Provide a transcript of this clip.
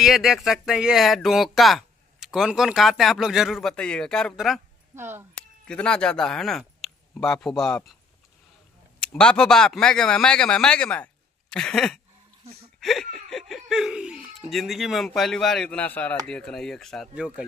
ये देख सकते हैं, ये है डोका। कौन कौन खाते हैं आप लोग जरूर बताइएगा। क्या रुपतरा? हाँ। कितना ज्यादा है ना, बाप हो बाप, बाप हो बाप, मैं के मैं। जिंदगी में हम पहली बार इतना सारा देख रहे हैं एक साथ। जो कहिए।